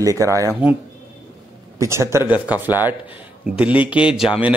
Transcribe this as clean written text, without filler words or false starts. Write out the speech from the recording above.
लेकर आया हूँ 75 गज का फ्लैट दिल्ली के जामिया।